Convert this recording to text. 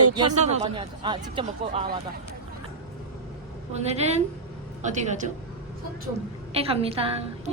예습을 많이 하자. 아, 직접 먹고. 아, 맞아. 오늘은 어디 가죠? 사촌. 에 갑니다.